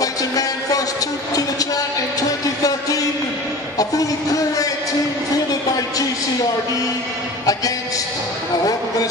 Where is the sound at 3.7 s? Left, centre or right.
Left.